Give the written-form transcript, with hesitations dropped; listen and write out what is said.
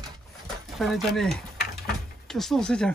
じゃねえ。今日ソーセージ。